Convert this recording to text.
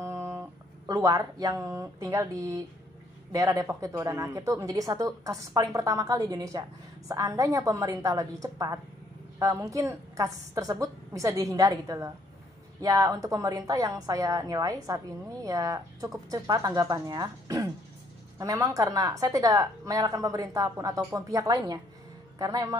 luar yang tinggal di daerah Depok itu, dan akhirnya itu menjadi satu kasus paling pertama kali di Indonesia. Seandainya pemerintah lebih cepat, mungkin kasus tersebut bisa dihindari gitu loh. Ya untuk pemerintah yang saya nilai saat ini ya cukup cepat tanggapannya. Nah, memang karena saya tidak menyalahkan pemerintah pun ataupun pihak lainnya, karena emang.